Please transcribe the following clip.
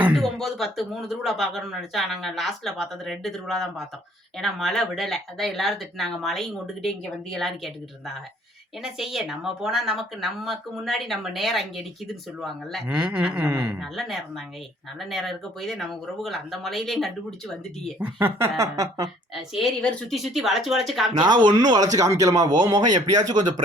8, 9, 10 3 திருவிழா பார்க்கணும்னு நினைச்சா நாங்க லாஸ்ட்ல பார்த்தது 2 திருவிழா தான் பார்த்தோம். ஏன்னா மழை விடலை. அதான் எல்லாரும் திட்டினாங்க, மழையும் கொண்டுகிட்டே இங்க வந்தீங்களான்னு கேட்டுக்கிட்டு இருந்தாங்க. என்ன செய்ய, நம்ம போனா நமக்கு முன்னாடி நம்ம நேரம் அங்க நிக்குதுன்னு சொல்லுவாங்கல்ல, அந்த மாதிரி. நல்ல நேரம் தாங்க. நல்ல நேரம் இருக்க போய் நம்ம உறவுகள் அந்த மலையிலேயும் கண்டுபிடிச்சு வந்துட்டியே. சரி, இவர் சுத்தி சுத்தி வளைச்சு வளைச்சு காமிச்சு. நான் ஒன்னும் வளைச்சு காமிக்கலமா. ஓ முகம் எப்படியாச்சும் கொஞ்சம்.